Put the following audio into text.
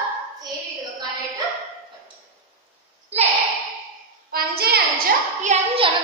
Save ചെയ്ത് വെക്കാനായിട്ട് പറ്റും അല്ലേ? 5 5, ഈ അഞ്ചാണ്.